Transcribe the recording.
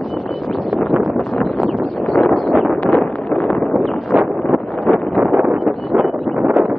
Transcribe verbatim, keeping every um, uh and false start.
(no speech)